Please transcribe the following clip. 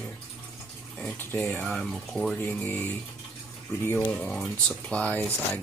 And today I'm recording a video on supplies I